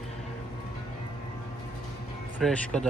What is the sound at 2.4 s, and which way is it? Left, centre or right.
Speech, centre.